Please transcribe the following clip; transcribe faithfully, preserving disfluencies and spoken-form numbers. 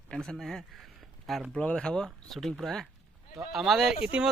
Tension নাই। হ্যাঁ, আর blog দেখাবো শুটিং পুরো। হ্যাঁ, তো আমাদের ইতিমধ্যে।